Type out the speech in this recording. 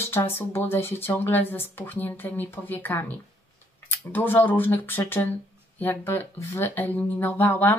Czasu budzę się ciągle ze spuchniętymi powiekami. Dużo różnych przyczyn jakby wyeliminowałam.